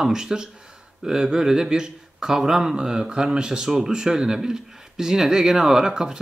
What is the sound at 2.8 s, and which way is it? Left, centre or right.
Speech, centre.